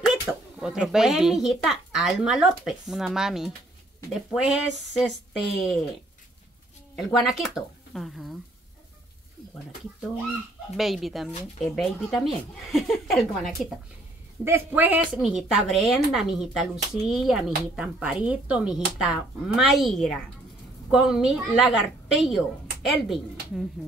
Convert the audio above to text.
Pito. Otro baby. Después Mi hijita Alma López. Una mami. Después es el guanaquito. Ajá. Guanaquito. Baby también. El baby también. El guanaquito. Después es mi hijita Brenda, mi hijita Lucía, mi hijita Amparito, mi hijita Mayra. Con mi lagartillo, Elvin.